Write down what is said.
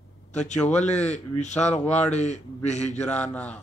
ته چې ولې وصال غواړې بې هجرانه.